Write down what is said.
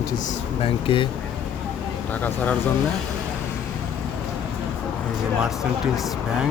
ব্যাংকে টাকা ছাড়ার জন্য। এই যে মার্চেন্ট্রাইজ ব্যাংক।